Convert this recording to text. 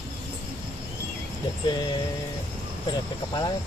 Depe kepala.